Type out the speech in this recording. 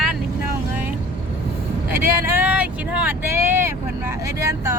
านนี่พี่น้องเอ้ย เอ้ยเดือนเอ้ยคิดฮอดเด้เพิ่นว่าเอ้ยเดือนตอ